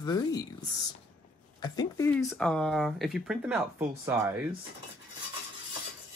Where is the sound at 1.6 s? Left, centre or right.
Centre.